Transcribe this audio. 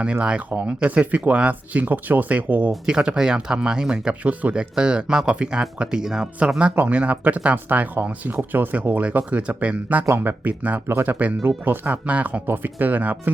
ในลายของ SH Figuarts ชินคกโชเซโฮที่เขาจะพยายามทำมาให้เหมือนกับชุดสูท actor มากกว่า Figuarts ปกตินะครับสำหรับหน้ากล่องนี้นะครับก็จะตามสไตล์ของชินคกโจเซโฮเลยก็คือจะเป็นหน้ากล่องแบบปิดนะครับแล้วก็จะเป็นรูป close up หน้าของตัว figure นะครับซึ่ง